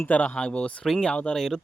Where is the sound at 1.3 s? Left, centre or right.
Centre.